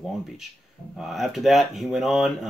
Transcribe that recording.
Long Beach. After that, he went on.